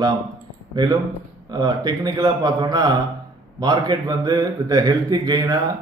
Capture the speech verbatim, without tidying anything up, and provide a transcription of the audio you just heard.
மேலும் டெக்னிக்கலாக பார்த்தோம்னா மார்க்கெட் வந்து வித் ஹெல்த்தி கெயினாக.